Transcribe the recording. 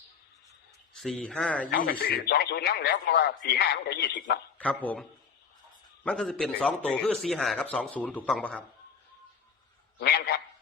45 20 20นั่นแล้วเพราะว่า45มันก็20เนาะ ครับผม มันก็จะเป็นสองตัวคือ45กับ20ถูกต้องปะครับ แม่นครับ